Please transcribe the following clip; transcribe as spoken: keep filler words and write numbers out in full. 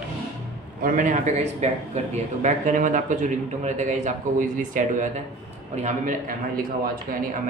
और मैंने यहाँ पे गाइस बैक कर दिया। तो बैक करने के बाद आपका जो रिंगटोन रहता है गाइस आपका वो इजीली सेट हो जाता है। और यहाँ पे मेरा एम आई लिखा हुआ आ चुका है, यानी एम।